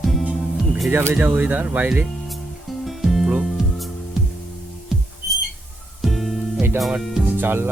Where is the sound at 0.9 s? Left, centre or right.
Right.